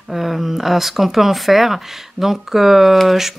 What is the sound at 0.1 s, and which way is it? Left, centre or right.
A woman's voice, centre.